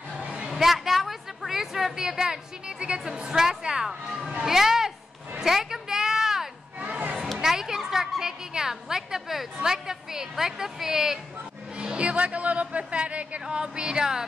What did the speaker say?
That was the producer of the event. She needs to get some stress out. Yes! Take him down! Now you can start kicking him. Lick the boots, lick the feet, lick the feet. You look a little pathetic and all beat up.